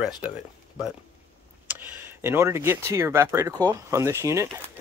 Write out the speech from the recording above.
Rest of it. But in order to get to your evaporator coil on this unit,